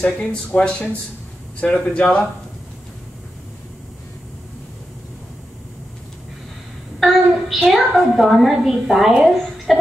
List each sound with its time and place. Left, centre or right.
0.0 s speech: centre
7.0 s a child's voice: centre